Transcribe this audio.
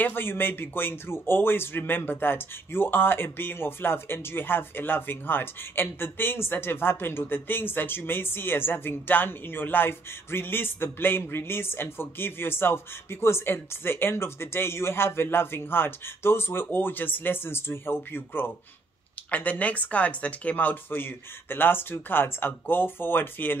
Whatever you may be going through, always remember that you are a being of love and you have a loving heart. And the things that have happened or the things that you may see as having done in your life, release the blame, release and forgive yourself, because at the end of the day, you have a loving heart. Those were all just lessons to help you grow. And the next cards that came out for you, the last two cards, are Go Forward Fearlessly.